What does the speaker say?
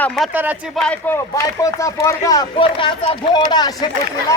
म्हाताऱ्याची बायको, बायकोचा पोरगा, पोरगाचा घोडा, शेकोटीला.